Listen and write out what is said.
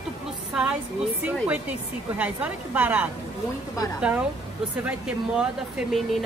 Plus size por R$ 55. Olha que barato. Muito barato. Então, você vai ter moda feminina.